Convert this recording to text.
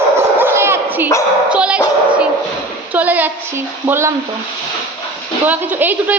চলে যাচ্ছি, চলে যাচ্ছি, চলে যাচ্ছি, বললাম তো। তোরা কিছু এই দুটোই।